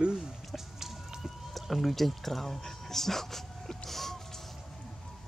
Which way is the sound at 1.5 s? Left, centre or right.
Centre.